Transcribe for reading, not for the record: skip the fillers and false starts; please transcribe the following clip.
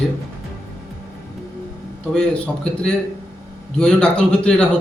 তবে সব ক্ষেত্রে দু একজন ডাক্তারের ক্ষেত্রে এটা।